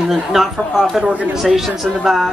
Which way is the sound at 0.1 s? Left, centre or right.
Centre.